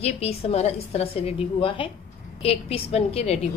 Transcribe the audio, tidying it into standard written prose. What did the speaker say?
ये पीस हमारा इस तरह से रेडी हुआ है। एक पीस बन के रेडी।